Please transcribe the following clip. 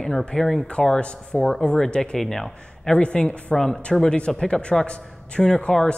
And repairing cars for over a decade now. Everything from turbodiesel pickup trucks, tuner cars,